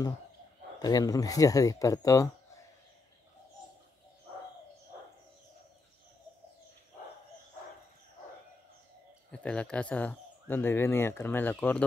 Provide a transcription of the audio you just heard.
Está bien dormida, ya se despertó. Esta es la casa donde vive Niña Carmela Córdoba.